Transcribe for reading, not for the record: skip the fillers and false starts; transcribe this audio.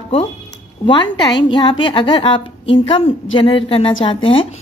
आपको one time यहाँ पे अगर आप इनकम जनरेट करना चाहते हैं।